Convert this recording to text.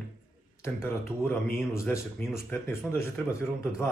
Temperatura minus 10, minus 15, onda će trebati vjerovatno 2.